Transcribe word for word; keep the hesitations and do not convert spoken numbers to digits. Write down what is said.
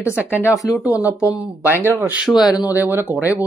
Second ഹാഫിലോട്ട് വന്നപ്പം ഭയങ്കര റഷുമായിരുന്നു. അതേപോലെ കുറേ.